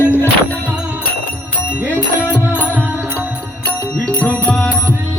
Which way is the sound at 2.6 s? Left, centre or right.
Left.